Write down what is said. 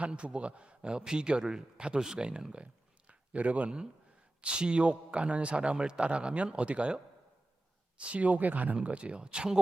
부부가 비결을 받을 수가 있는 거예요. 여러분, 지옥 가는 사람을 따라가면 어디 가요? 지옥에 가는 거지요. 천국.